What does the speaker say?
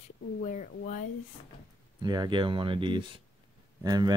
Where it was. Yeah, I gave him one of these. And